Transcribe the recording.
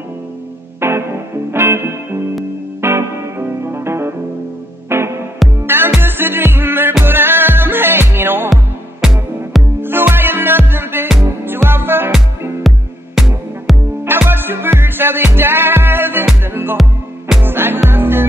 I'm just a dreamer, but I'm hanging on. Though I have nothing big to offer, I watch the birds how they dive and then go. It's like nothing.